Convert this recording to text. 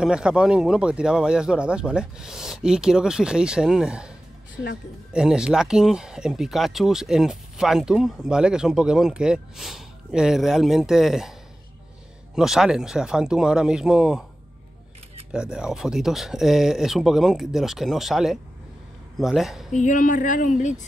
Se me ha escapado ninguno porque tiraba bayas doradas, ¿vale? Y quiero que os fijéis en Slaking, en Pikachu, en Phantump, ¿vale? Que son Pokémon que realmente no salen. O sea, Phantump ahora mismo... Espérate, hago fotitos. Es un Pokémon de los que no sale, ¿vale? Y yo lo más raro, un Blitz.